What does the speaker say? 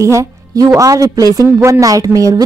है, you are replacing one nightmare.